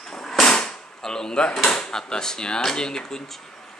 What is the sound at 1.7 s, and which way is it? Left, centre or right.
Speech, centre.